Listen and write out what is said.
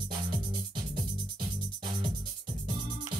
(no speech)